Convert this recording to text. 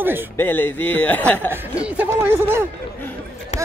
Bicho? Belezinha. Você falou isso, né?